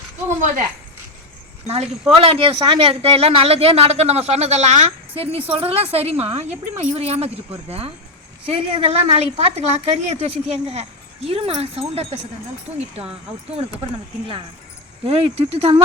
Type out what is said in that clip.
தூங்கும் போதே. நாளைக்கு போலாண்டிய சாமியார்கிட்ட எல்லாம் நல்லதே நடக்கும் நம்ம சொன்னதெல்லாம். சரி, நீ சொல்றதெல்லாம் சரிம்மா. எப்படிம்மா இவரை ஏமாத்திட்டு போறத? சரி, அதெல்லாம் நாளைக்கு பார்த்துக்கலாம். கறி எடுத்து வச்சுட்டு எங்க? இருமா, சவுண்டா பேசாத, இருந்தாலும் தூங்கிட்டோம். அவர் தூங்கினதுக்கு அப்புறம் நம்ம திங்கலாம். ஏய், திட்டு.